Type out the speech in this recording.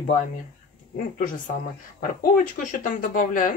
Грибами. Ну, то же самое. Морковочку еще там добавляю.